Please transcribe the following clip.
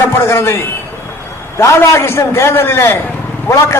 ராதாகிருஷ்ணன் தேர்தலிலே முழக்க.